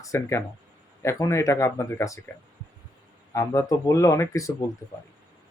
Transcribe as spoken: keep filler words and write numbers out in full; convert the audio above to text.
রাখছেন কেন? এখনও এই টাকা আপনাদের কাছে কেন? আমরা তো বললে অনেক কিছু বলতে পারি।